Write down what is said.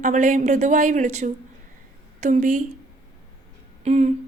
അവളെ മൃദുവായി വിളിച്ചു. തുമ്പി. ഉം.